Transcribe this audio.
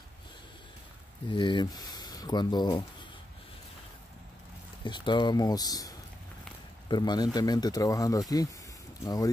Cuando estábamos permanentemente trabajando aquí. Ahorita.